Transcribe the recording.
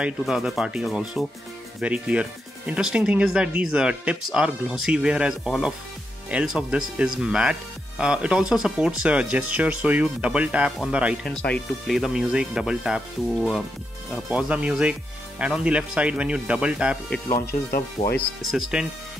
To the other party is also very clear. Interesting thing is that these tips are glossy, whereas all of else of this is matte. It also supports gestures, so you double tap on the right hand side to play the music, double tap to pause the music, and on the left side when you double tap it launches the voice assistant.